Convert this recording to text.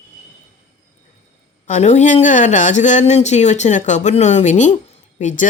అనూహ్యంగా రాజుగారి నుంచి వచ్చిన కబుర్ను విని.